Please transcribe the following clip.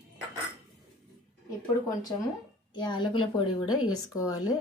ఇప్పుడు కొంచెము యాలకుల పొడి కూడా వేసుకోవాలి.